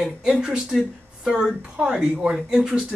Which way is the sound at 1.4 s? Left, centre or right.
Centre.